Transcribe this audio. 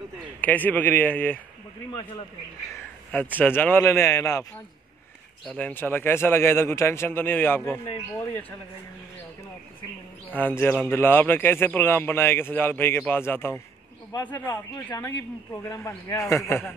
कैसी बकरी है ये? बकरी माशाल्लाह प्यारी। अच्छा, जानवर लेने आए हैं ना आप? हाँ जी। चलो इंशाल्लाह। कैसा लगा इधर, कोई टेंशन तो नहीं हुई आपको? नहीं, बहुत ही अच्छा लगा ये मुझे आके ना आपसे मिलने को। हाँ जी अल्हम्दुलिल्लाह। आपने कैसे प्रोग्राम बनाया कि सजाद भाई के पास जाता हूँ? तो बस रात को अचानक ही प्रोग्राम बन गया आपके पास।